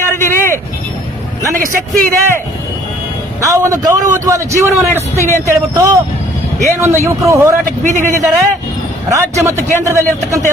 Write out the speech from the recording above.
ತಯಾರಿದ್ದೀವಿ, ನಮಗೆ ಶಕ್ತಿ ಇದೆ, ನಾವು ಒಂದು ಗೌರವಯುತವಾದ ಜೀವನವನ್ನು ನಡೆಸುತ್ತೀವಿ ಅಂತ ಹೇಳ್ಬಿಟ್ಟು ಏನೊಂದು ಯುವಕರು ಹೋರಾಟಕ್ಕೆ ಬೀದಿಗಿಳಿದಿದ್ದಾರೆ. ರಾಜ್ಯ ಮತ್ತು ಕೇಂದ್ರದಲ್ಲಿರ್ತಕ್ಕಂಥ.